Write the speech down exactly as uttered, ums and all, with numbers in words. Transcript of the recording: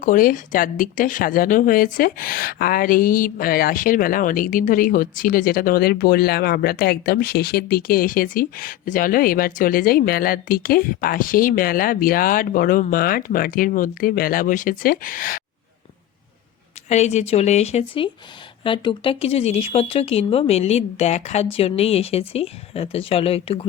করে চারদিকটা সাজানো হয়েছে। আর এই রাসের মেলা অনেক দিন ধরেই হচ্ছিল, যেটা তোমাদের বললাম। আমরা তো একদম শেষের দিকে এসেছি। চলো এবার চলে যাই মেলার দিকে। পাশেই মেলা, বিরাট বড় মাঠ, মাঠের মধ্যে মেলা বসেছে। আর এই যে চলে এসেছি, আর টুকটাক কিছু জিনিসপত্র কিনবো, মেনলি দেখার জন্যেই এসেছি। তো চলো একটু ঘুরে।